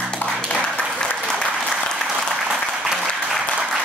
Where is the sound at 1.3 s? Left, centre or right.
Centre.